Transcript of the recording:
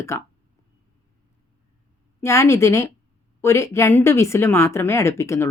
ഞാനിതിന് ഒരു 2 വിസിൽ മാത്രമേ അടുപ്പിക്കുന്നുള്ളൂ.